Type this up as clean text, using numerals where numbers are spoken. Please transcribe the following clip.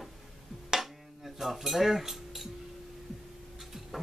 And that's off of there.